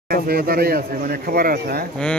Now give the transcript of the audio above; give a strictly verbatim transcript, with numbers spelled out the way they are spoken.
দাঁড়িয়ে আছে, মানে খাবার আছে।